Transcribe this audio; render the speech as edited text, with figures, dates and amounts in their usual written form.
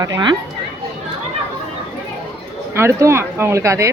பார்க்கலாம். அடுத்தும் அவங்களுக்கு அதே.